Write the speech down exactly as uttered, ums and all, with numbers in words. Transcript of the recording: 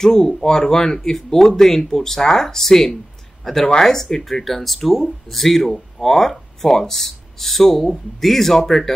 True or one if both the inputs are same. Otherwise it returns to zero or false. So these operators